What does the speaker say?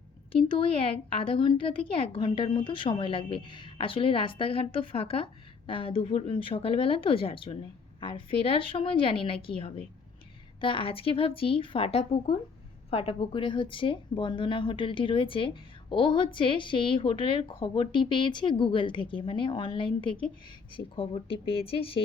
কিন্তু ওই আধা ঘন্টা থেকে 1 ঘন্টার মতো সময় লাগবে। আসলে রাস্তাঘাট তো ফাঁকা, দুপুর সকালবেলা তো, যার জন্যে। আর ফেরার সময় জানি না কী হবে। তা আজকে ভাবছি ফাটাপুকুরে হচ্ছে বন্দনা হোটেলটি রয়েছে। ও হচ্ছে সেই হোটেলের খবরটি পেয়েছে গুগল থেকে, মানে অনলাইন থেকে সেই খবরটি পেয়েছে। সেই।